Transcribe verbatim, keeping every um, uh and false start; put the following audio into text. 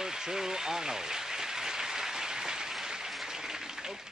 To Arnold.